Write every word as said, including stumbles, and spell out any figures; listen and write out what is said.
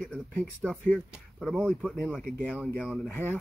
Getting the pink stuff here, but I'm only putting in like a gallon, gallon and a half.